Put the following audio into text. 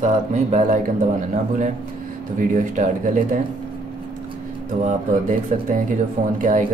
साथ में ही bell icon दबाना ना भूलें। तो वीडियो स्टार्ट कर लेते हैं। तो आप देख सकते हैं कि जो फ़ोन के आइकन।